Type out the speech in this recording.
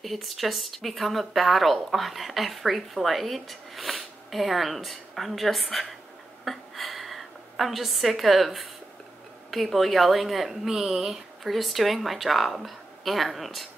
It's just become a battle on every flight, and I'm just sick of people yelling at me for just doing my job. And